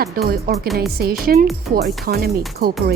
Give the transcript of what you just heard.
โดย Organization for Economic Cooperation.